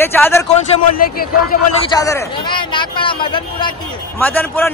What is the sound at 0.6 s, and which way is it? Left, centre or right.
A man's voice, left.